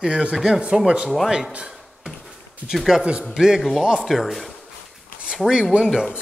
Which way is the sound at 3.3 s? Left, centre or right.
Centre.